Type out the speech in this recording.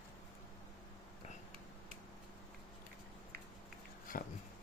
ครับ